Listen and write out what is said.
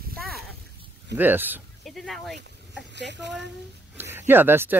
That. This. Isn't that like a stick or whatever? Yeah, that's